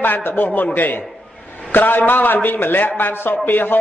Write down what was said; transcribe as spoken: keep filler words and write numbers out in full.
បានទៅបួសមុនគេ ក្រោយមកបានវិមលៈ បានសុពាហោ។